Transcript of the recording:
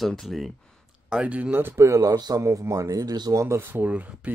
Recently, I did not pay a large sum of money. This wonderful